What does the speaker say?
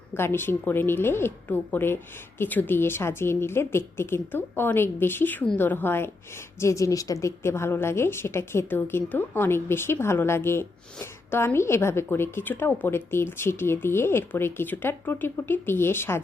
Garnishing করে নিলে, একটু উপরে কিছু দিয়ে সাজিয়ে নিলে দেখতে কিন্তু অনেক বেশি সুন্দর হয়। যে জিনিসটা দেখতে ভালো লাগে সেটা খেতেও কিন্তু অনেক বেশি ভালো লাগে। তো আমি এভাবে করে কিছুটা উপরে তিল ছিটিয়ে দিয়ে এরপরে কিছুটা টুটি ফুটি দিয়ে সাজিয়ে।